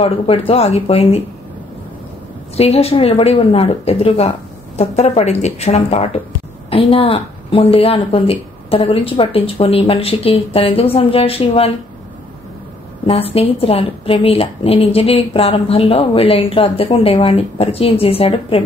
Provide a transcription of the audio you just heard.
అడుగు పెడుతూ ఆగిపోయింది. శ్రీహర్ష నిలబడి ఉన్నాడు ఎదురుగా. తత్తరపడింది క్షణం పాటు. అయినా మొండిగా అనుకుంది, తన గురించి పట్టించుకొని మనిషికి తనెందుకు సంజాయిషి ఇవ్వాలి? నా స్నేహితురాలు ప్రమీల. నేను ఇంజనీరింగ్ ప్రారంభంలో వీళ్ల ఇంట్లో అద్దెకు ఉండేవాణ్ణి పరిచయం చేశాడు.